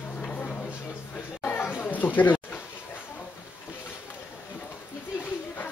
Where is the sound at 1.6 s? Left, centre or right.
Left.